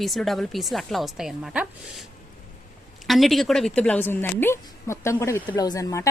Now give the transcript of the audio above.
పీసులు, డబుల్ పీసులు అట్లా వస్తాయి అనమాట. అన్నిటికీ కూడా విత్ బ్లౌజ్ ఉందండి. మొత్తం కూడా విత్ బ్లౌజ్ అనమాట.